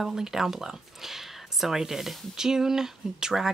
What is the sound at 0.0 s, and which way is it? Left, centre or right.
Speech, centre.